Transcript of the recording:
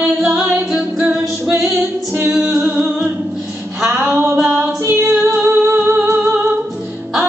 Like a Gershwin tune. How about you?